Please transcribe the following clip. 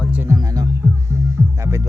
Kotse ng ano, kapit.